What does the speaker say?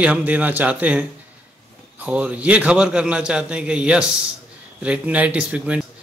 हम देना चाहते हैं और ये खबर करना चाहते हैं कि yes, retinitis pigment.